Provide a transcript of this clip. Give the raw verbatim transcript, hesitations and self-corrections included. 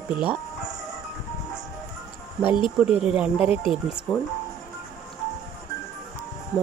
മല്ലിപ്പൊടി ഒരു രണ്ടര ടേബിൾ സ്പൂൺ.